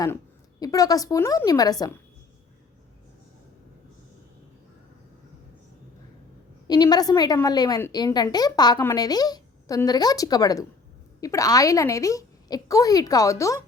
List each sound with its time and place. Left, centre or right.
0.6 s a woman's voice: centre
6.7 s a woman's voice: centre